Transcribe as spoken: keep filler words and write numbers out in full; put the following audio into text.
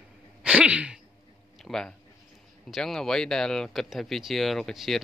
បាទអញ្ចឹងអ្វីដែលគិតថាវាជារុក្ខជាតិ។